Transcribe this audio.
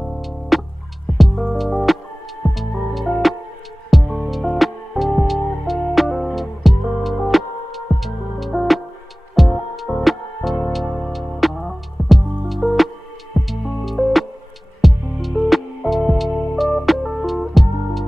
(no speech)